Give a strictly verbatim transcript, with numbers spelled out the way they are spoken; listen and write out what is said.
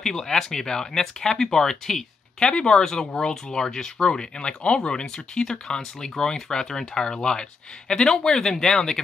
People ask me about, and that's capybara teeth. Capybaras are the world's largest rodent, and like all rodents, their teeth are constantly growing throughout their entire lives. If they don't wear them down, they can